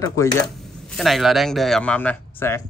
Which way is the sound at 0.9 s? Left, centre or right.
Centre.